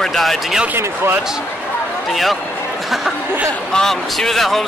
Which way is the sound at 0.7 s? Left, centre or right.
Right.